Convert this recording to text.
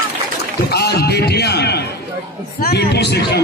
तो आज बेटियां बेटों से कम।